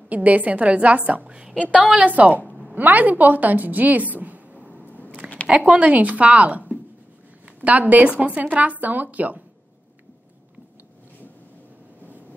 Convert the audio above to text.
E descentralização. Então, olha só, mais importante disso é quando a gente fala da desconcentração aqui, ó.